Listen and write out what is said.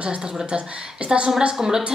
O sea, estas brochas, estas sombras con brocha.